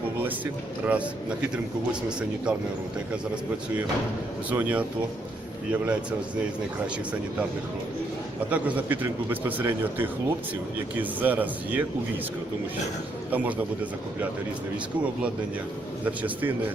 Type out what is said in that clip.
Області, раз, на підтримку 8-ї санітарної роти, яка зараз працює в зоні АТО і є однією з найкращих санітарних рот, а також на підтримку безпосередньо тих хлопців, які зараз є у війську, тому що там можна буде закупляти різне військове обладнання, запчастини.